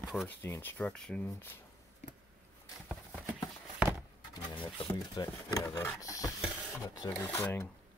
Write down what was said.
Of course, the instructions. And I believe that, yeah, that's everything.